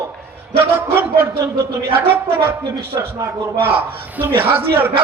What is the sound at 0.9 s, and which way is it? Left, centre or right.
A man's voice, right.